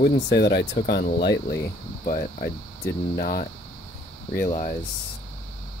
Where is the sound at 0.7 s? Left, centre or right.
Left.